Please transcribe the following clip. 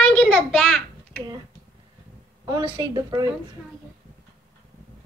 In the back. Yeah. I want to save the front.